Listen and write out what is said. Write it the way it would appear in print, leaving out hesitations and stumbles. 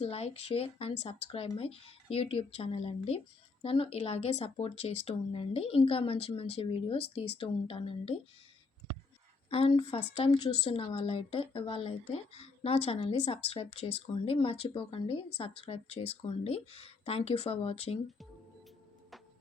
Like, share and subscribe my YouTube channel అండి. నన్ను ఇలాగే సపోర్ట్ చేస్తూ ఉండండి. ఇంకా మంచి మంచి వీడియోస్ తీస్తూ ఉంటానండి. And first time చూస్తున్న వాళ్ళైతే నా ఛానల్ని సబ్స్క్రైబ్ చేసుకోండి, మర్చిపోకండి, సబ్స్క్రైబ్ చేసుకోండి. Thank you for watching.